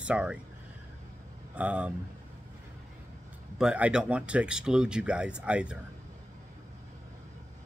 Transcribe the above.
Sorry. But I don't want to exclude you guys either.